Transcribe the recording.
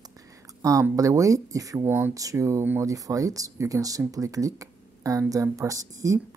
By the way, if you want to modify it, you can simply click and then press E.